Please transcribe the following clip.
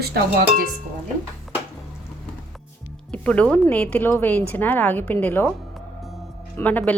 Stove off చేసుకోవాలి. ఇప్పుడు నేతిలో వేయించిన రాగిపిండిలో మన బెల్లం.